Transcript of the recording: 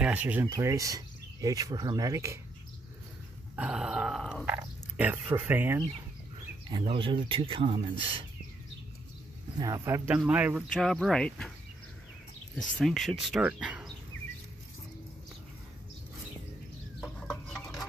Fasteners in place. H for hermetic, F for fan, and those are the two commons. Now, if I've done my job right, this thing should start.